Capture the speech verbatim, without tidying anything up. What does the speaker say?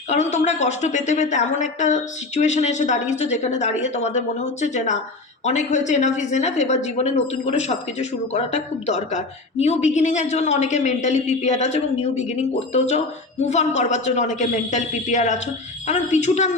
কারণ তোমরা কষ্ট পেতে পেতে এমন একটা সিচুয়েশনে এসে দাঁড়িয়েছো যেখানে দাঁড়িয়ে তোমাদের মনে হচ্ছে যে না, অনেক হয়েছে, enough is enough, এবার জীবনে নতুন করে সব কিছু শুরু করাটা খুব দরকার। নিউ বিগিনিংয়ের জন্য অনেকে মেন্টালি প্রিপেয়ার আছে এবং নিউ বিগিনিং করতেও চাও, মুভ অন করবার জন্য অনেকে মেন্টাল প্রিপেয়ার আছো, কারণ পিছুটান।